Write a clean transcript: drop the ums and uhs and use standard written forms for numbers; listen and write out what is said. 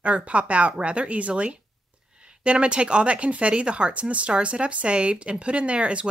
or pop out rather easily. Then I'm going to take all that confetti, the hearts and the stars that I've saved, and put in there as well.